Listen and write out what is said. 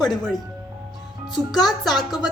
पडवळी. चुका चाकवत.